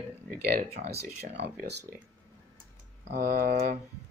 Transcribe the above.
You get a transition, obviously.